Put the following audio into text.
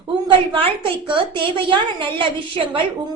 உங்கள் வாழ்க்கைக்கு தேவையான நல்ல விஷயங்கள்.